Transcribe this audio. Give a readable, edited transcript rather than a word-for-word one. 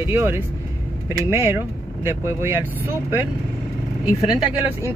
Interiores primero, después voy al súper y frente a que los